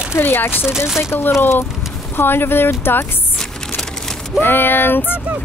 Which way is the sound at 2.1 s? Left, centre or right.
Left.